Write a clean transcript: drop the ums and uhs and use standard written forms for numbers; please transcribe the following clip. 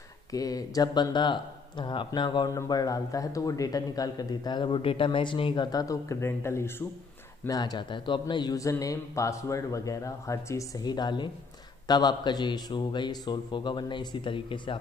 कि जब बंदा अपना अकाउंट नंबर डालता है तो वो डेटा निकाल कर देता है, अगर वो डेटा मैच नहीं करता तो क्रेडेंशियल इशू में आ जाता है। तो अपना user name, password वगैरह हर चीज़ सही डालें, तब आपका जो इशू होगा ये सोल्व होगा, वरना इसी तरीके से।